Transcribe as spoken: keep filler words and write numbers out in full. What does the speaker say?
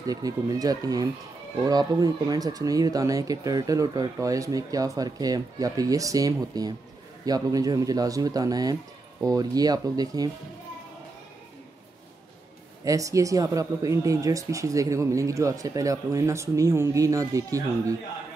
देखने को मिल जाते हैं। और आप लोगों ने कमेंट सेक्शन में ये बताना है कि टर्टल और टर्टॉइज़ में क्या फ़र्क है या फिर ये सेम होते हैं, ये आप लोगों ने जो है मुझे लाजमी बताना है। और ये आप लोग देखें, ऐसी ऐसी यहाँ पर आप लोग को इंडेंजर्ड स्पीशीज़ देखने को मिलेंगी जो आपसे पहले आप लोगों ने ना सुनी होंगी ना देखी होंगी।